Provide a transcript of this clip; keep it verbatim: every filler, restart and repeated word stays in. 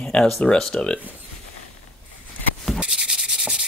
As the rest of it.